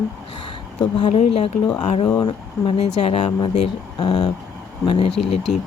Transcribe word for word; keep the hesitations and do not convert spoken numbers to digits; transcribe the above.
তো ভালোই লাগলো। আরও মানে যারা আমাদের মানে রিলেটিভ।